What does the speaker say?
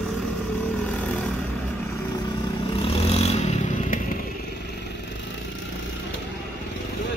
(no speech)